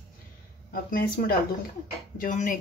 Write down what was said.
अब मैं इसमें डाल दूंगी जो हमने।